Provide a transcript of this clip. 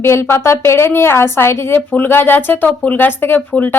বেলপাতা পেড়ে নিয়ে, আর সাইডে যে ফুল গাছ আছে তো ফুল গাছ থেকে ফুলটা।